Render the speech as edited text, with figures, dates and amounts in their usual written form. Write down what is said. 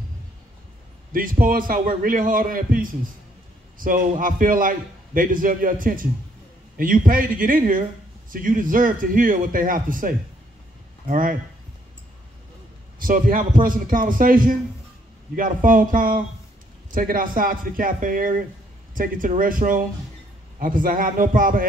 These poets have worked really hard on their pieces, so I feel like they deserve your attention. And you paid to get in here, so you deserve to hear what they have to say. All right? So if you have a personal conversation, you got a phone call, take it outside to the cafe area, take it to the restroom, because I have no problem.